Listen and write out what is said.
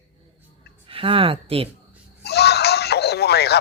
57 หกคู่ไหมครับ